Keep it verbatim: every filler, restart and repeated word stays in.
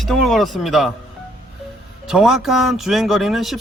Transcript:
시동을 걸었습니다. 정확한 주행거리는